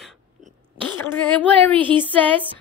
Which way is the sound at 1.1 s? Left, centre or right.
Centre.